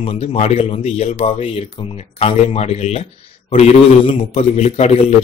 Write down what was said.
வந்து மாடுகள் வந்து இயல்பாகவே இருக்குங்க. காங்கேய மாடுகளில் ஒரு 20லேருந்து 30 விழுக்காடுகள்.